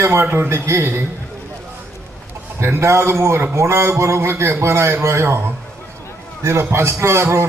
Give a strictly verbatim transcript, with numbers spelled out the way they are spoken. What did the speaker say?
மாட்டு வண்டிக்கு ரெண்டாவது மூ மூணாவது போகிறவங்களுக்கு எண்பதாயிரம் ரூபாயும், இதில் ஃபர்ஸ்ட்ல வர்றவங்க.